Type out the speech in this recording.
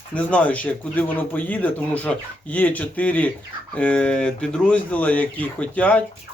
Не знаю ще, куди воно поїде, тому що є чотири підрозділи, які хочуть.